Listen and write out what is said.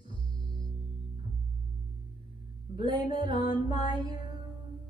Blame it on my youth.